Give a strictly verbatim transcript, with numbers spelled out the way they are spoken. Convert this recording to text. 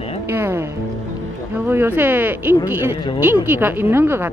예. 요거 요새 인기, 인기가 있는 것 같아요.